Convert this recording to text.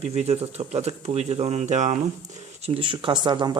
Bir videoda topladık. Bu videoda onun devamı. Şimdi şu kaslardan.